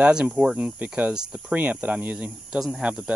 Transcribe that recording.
That's important because the preamp that I'm using doesn't have the best.